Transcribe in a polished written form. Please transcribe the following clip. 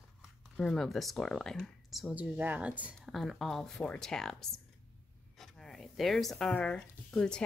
Remove the score line. So we'll do that on all four tabs. All right, there's our glue tab.